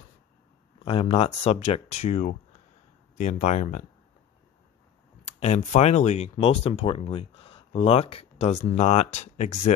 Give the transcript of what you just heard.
I am not subject to the environment. And finally, most importantly, luck does not exist.